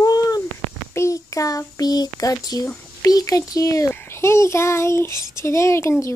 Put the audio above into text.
Pika, Pikachu, Pikachu. Hey guys, today we're gonna do